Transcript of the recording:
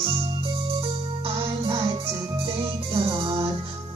I like to thank God.